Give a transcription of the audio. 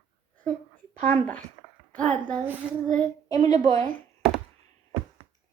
Panda. Pandalar. Emile Boy.